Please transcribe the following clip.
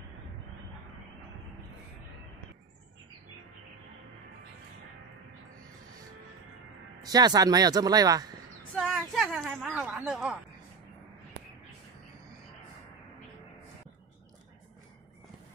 下山没有这么累吧？是啊，下山还蛮好玩的哦。